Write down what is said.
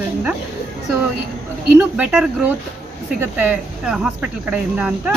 So ಇನ್ನೂ better growth ಸಿಗುತ್ತೆ hospital ಕಡೆಯಿಂದ ಅಂತ.